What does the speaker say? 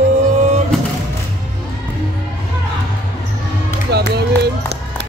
Good job, Logan.